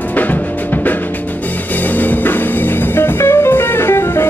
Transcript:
(no speech)